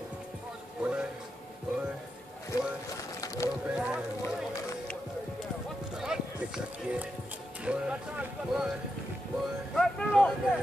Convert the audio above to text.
What, bitch, I get what.